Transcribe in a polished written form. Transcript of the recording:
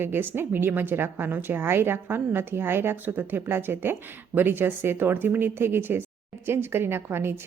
ગેસને મીડિયમ જ રાખવાનો છે, હાઈ રાખવાનું નથી. હાઈ રાખશો તો થેપલા છે તે બળી જશે. તો અડધી મિનિટ થઈ ગઈ છે, ચેન્જ કરી નાખવાની છે.